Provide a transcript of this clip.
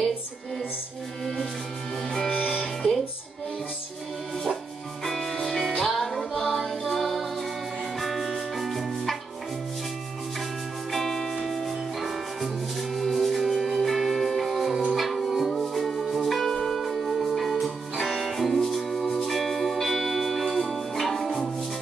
Itsy bitsy, itsy bitsy, Carolina.